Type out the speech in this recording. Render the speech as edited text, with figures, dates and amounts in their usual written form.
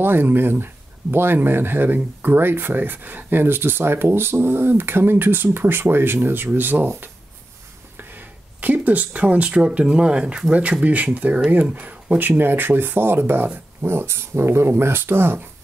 Blind man having great faith, and his disciples coming to some persuasion as a result. Keep this construct in mind, retribution theory, and what you naturally thought about it. Well, it's a little messed up.